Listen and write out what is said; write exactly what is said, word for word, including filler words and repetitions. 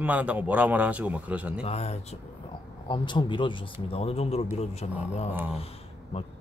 한다고 뭐라 뭐라 하시고 막 그러셨니? 아, 저, 엄청 밀어주셨습니다. 어느 정도로 밀어주셨냐면 어. 막.